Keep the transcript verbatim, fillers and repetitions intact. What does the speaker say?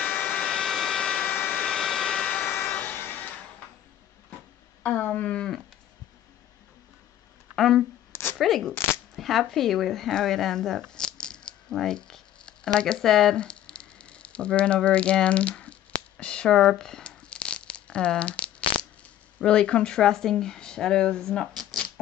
Um, I'm pretty happy with how it ended up. Like, like I said, over and over again, sharp, uh, really contrasting shadows is not